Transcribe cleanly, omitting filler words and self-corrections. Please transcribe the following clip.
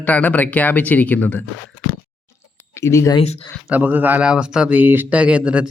പ്രഖ്യാപിച്ചിരിക്കുന്നത്. ഇനി ഗൈസ്, നമുക്ക് കാലാവസ്ഥാ നിരീക്ഷണ കേന്ദ്രത്തിൽ.